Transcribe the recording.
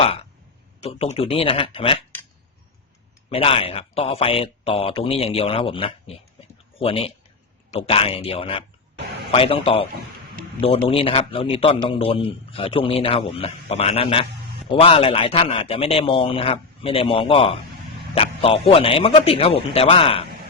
ตรงจุดนี้นะฮะเห็นไหม ไม่ได้ครับ ต้องเอาไฟต่อตรงนี้อย่างเดียวนะครับผมนะนี่ ขั้วนี้ ตรงกลางอย่างเดียวนะครับ ไฟต้องต่อ โดนตรงนี้นะครับ แล้วนิวตันต้องโดนช่วงนี้นะครับผมนะประมาณนั้นนะเพราะว่าหลาย ๆ ท่านอาจจะไม่ได้มองนะครับ ไม่ได้มองก็ จับต่อขั้วไหนมันก็ติดครับผม แต่ว่า